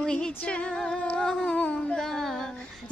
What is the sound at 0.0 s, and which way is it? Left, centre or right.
Music, centre.